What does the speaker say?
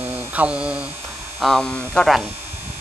không có rành.